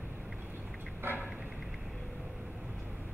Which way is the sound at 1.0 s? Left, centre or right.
Right.